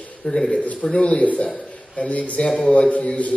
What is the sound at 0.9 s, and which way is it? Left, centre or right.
Speech, left.